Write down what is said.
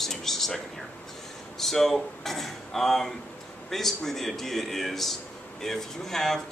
See in just a second here. So basically the idea is if you have